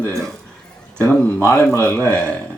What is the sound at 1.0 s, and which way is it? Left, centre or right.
Speech, centre.